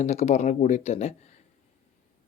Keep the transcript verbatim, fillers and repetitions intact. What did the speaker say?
എന്നൊക്കെ പറഞ്ഞ കൂടി തന്നെ.